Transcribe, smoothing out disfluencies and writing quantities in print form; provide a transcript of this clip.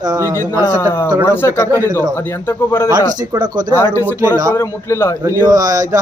ಈಗ ಇದನ್ನ ಒಣಸಕ್ ಹಾಕೊಂಡಿದ್ದು ಅದು ಎಂತಕ್ಕೂ ಬರೋದಿಲ್ಲ. RTC ಕೊಡಕ್ ಹೋದ್ರೆ ಅವ್ರು ಮುಟ್ಲಿಲ್ಲ. RTC ಕೊಡಕ್ ಹೋದ್ರೆ ಮುಟ್ಲಿಲ್ಲ. ನೀವು ಇದು.